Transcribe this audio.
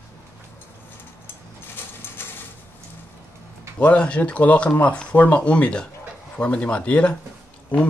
Agora a gente coloca numa forma úmida, forma de madeira úmida.